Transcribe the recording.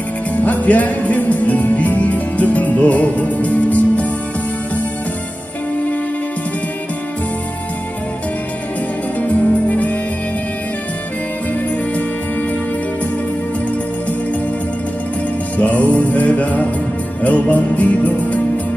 Had jij hem de liefde beloofd? Zou hij daar, El Bandido,